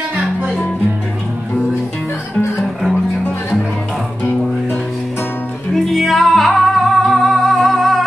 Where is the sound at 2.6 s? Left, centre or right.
Centre.